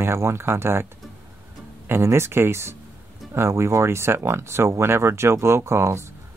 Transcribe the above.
Have one contact, and in this case, we've already set one. So whenever Joe Blow calls,